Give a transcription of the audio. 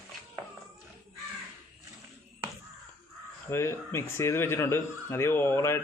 അത് മിക്സ് ചെയ്ത് വെച്ചിട്ടുണ്ട്. അധികം ഓവറായിട്ട്.